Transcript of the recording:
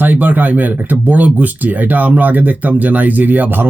Cyber ক্রাইমের একটা বড় গোষ্ঠী। এটা আমরা আগে দেখতাম যে নাইজেরিয়া, ভারত।